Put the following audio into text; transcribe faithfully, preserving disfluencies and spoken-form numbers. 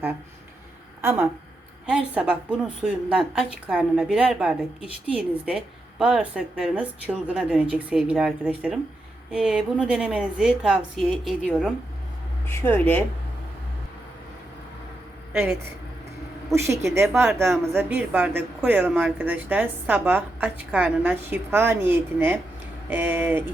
Ama her sabah bunun suyundan aç karnına birer bardak içtiğinizde bağırsaklarınız çılgına dönecek sevgili arkadaşlarım. Ee, bunu denemenizi tavsiye ediyorum. Şöyle, evet, bu şekilde bardağımıza bir bardak koyalım arkadaşlar. Sabah aç karnına şifa niyetine e,